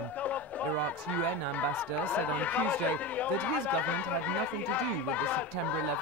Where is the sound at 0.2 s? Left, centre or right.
Left.